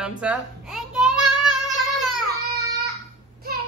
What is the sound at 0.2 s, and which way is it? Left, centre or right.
Child singing, centre.